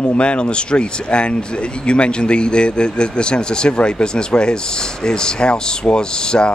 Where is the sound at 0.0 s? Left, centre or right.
Left.